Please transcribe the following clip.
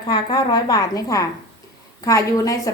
คา 900 บาทนี่ค่ะ ค่ะอยู่ในส